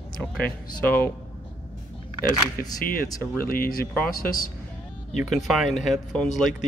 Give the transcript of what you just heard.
Okay, so as you can see, it's a really easy process. You can find headphones like